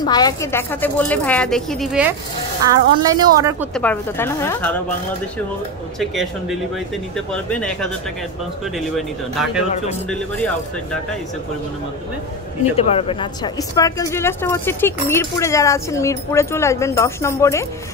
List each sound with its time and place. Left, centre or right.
0.0 s a woman's voice: centre
3.7 s speech: centre
7.2 s speech: centre
12.7 s a woman's voice: centre